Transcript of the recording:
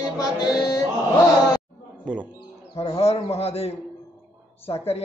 બોલો. હર હર મહાદેવ. સાકરિયા.